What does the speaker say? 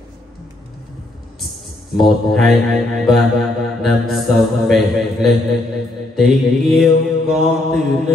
1, 2, 3, 5, 6, 7, lên. Tình yêu có từ.